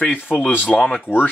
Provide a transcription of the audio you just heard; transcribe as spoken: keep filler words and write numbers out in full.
Faithful Islamic worship.